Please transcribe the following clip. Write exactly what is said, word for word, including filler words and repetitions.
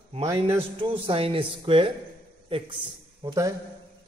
minus two sine square x होता है।